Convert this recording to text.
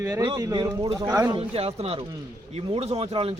మీరు 3 సంవత్సరాల నుంచి వేస్తున్నారు. ఈ 3 సంవత్సరాల నుంచి.